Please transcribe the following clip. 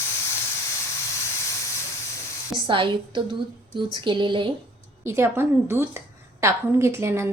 सायुक्त दूध यूज केलेलं आहे. इथे आपण दूध टाकून घेतल्यानंतर.